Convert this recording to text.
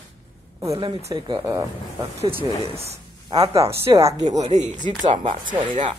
Well, let me take a picture of this. I thought, sure, I get what it is. You talking about $20.